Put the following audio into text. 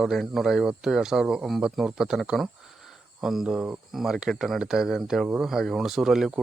2850, 2900 ರೂಪಾಯಿ ತನಕನೂ ಒಂದು ಮಾರ್ಕೆಟ್ ನಡೀತಾ ಇದೆ ಅಂತ ಹೇಳ್ಬೋದು. ಹಾಗೆ ಹುಣಸೂರಲ್ಲಿ ಕೂಡ.